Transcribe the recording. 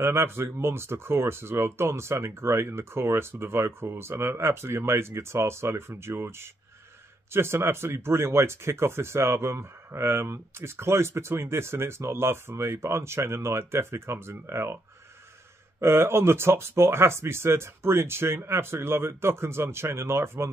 And an absolute monster chorus as well. Don sounding great in the chorus with the vocals, and an absolutely amazing guitar solo from George. Just an absolutely brilliant way to kick off this album. It's close between this and It's Not Love for me, but Unchain the Night definitely comes in out on the top spot, has to be said. Brilliant tune, absolutely love it. Dokken's Unchain the Night from